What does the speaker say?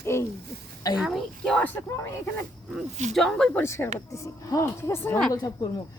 এই আমি কেউ আসলে আমি এখানে জঙ্গল পরিষ্কার করতেছি। হ্যাঁ, ঠিক আছে না? জঙ্গল সাফ করবো।